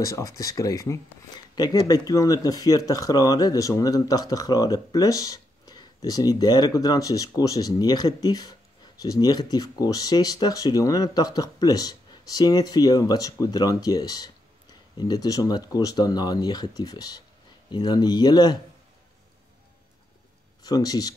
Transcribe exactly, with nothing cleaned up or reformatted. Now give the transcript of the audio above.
Af te skryf nie. Kyk net by tweehonderd en veertig grade, dis honderd en tagtig grade plus. Dis in die derde kwadrant, so is cos is negatief, so is negatief cos sestig, so die honderd en tagtig plus sê net vir jou in watse kwadrant jy is. En dit is omdat cos daarna negatief is. En dan die hele funksies.